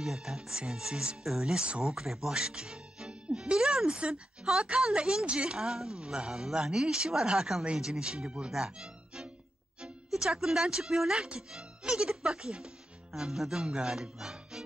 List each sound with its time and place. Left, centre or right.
0.0 s a woman's voice: centre
8.5 s music: centre
9.8 s a woman's voice: centre